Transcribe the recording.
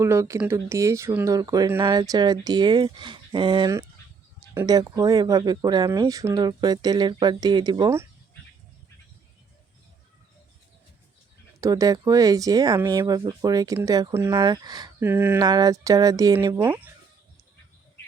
কিন্তু দিয়ে সুন্দর করে নাড়াচাড়া দিয়ে দেখো এভাবে করে আমি সুন্দর করে তেলের পর দিয়ে দিব। তো দেখো এই যে আমি এভাবে করে কিন্তু এখন নাড়াচাড়া দিয়ে নেব।